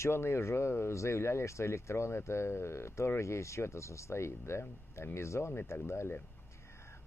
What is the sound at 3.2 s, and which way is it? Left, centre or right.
Speech, left.